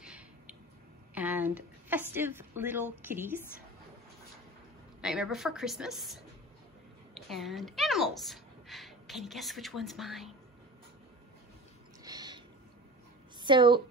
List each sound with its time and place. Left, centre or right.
0.0 s a sound: centre
1.1 s speech: centre
5.0 s a woman's voice: centre
12.0 s owl: centre
13.4 s speech: centre